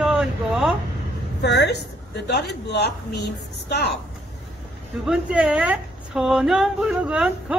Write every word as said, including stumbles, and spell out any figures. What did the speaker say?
이거. First, the dotted block means stop. 두 번째, 선형 블록은.